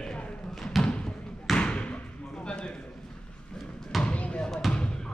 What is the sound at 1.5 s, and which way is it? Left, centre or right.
Basketball bounce, left.